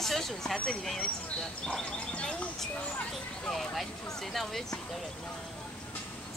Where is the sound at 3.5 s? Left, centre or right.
Centre.